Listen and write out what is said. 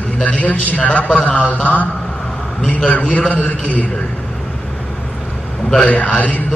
இந்த நிகழ்ச்சி நடப்பதனால்தான் நீங்கள் உயிருடன் இருக்கிறீர்கள். உங்களை அறிந்து.